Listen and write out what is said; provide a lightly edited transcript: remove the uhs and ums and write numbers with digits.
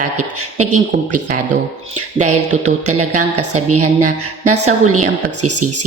Bakit naging komplikado? Dahil totoo talaga ang kasabihan na nasa huli ang pagsisisi.